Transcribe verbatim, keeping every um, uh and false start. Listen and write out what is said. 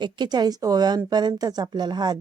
एक्केचाळीस ओव्यांपर्यंतच आपल्याला हा.